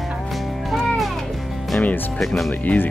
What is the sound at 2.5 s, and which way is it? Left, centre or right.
Speech, left.